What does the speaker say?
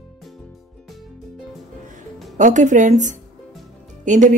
okay friends, இந்த